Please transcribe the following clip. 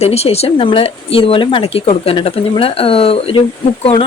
അതിന് ശേഷം നമ്മൾ ഇതുപോലെ മടക്കി കൊടുക്കാനുണ്ട്. അപ്പം നമ്മൾ ഒരു മുക്കോണം.